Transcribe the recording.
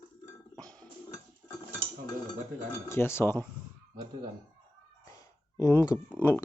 ทองเหลืองกับเบิดด้วยกันน่ะ เกียร์สอง เบิดด้วยกัน มันก็มัน